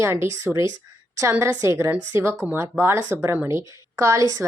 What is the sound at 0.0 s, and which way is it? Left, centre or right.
Speech, right.